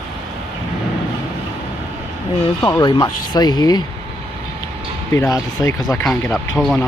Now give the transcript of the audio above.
Yeah, there's not really much to see here. Bit hard to see because I can't get up tall enough.